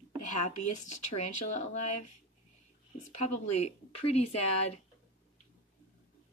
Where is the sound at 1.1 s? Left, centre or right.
Left.